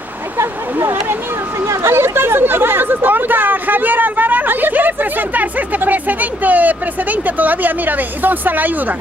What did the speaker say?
Ahí está el señor, ha venido, señor. Ahí está el señor. ¿Dónde está Javier Alvarado? ¿Qué quiere presentarse este precedente todavía? Mira, ve, ¿dónde está la ayuda?